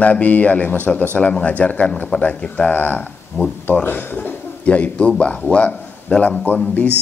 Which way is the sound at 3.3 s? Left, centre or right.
Left.